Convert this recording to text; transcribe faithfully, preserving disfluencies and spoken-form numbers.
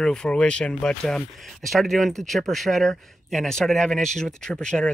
Fruition. But um, I started doing the chipper shredder, and I started having issues with the chipper shredder.